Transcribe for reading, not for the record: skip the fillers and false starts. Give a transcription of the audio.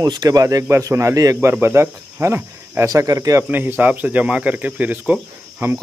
उसके बाद एक बार सोनाली, एक बार बतख, है ना, ऐसा करके अपने हिसाब से जमा करके फिर इसको हमको।